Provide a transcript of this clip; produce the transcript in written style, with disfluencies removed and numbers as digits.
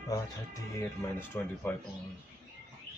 38 minus 25.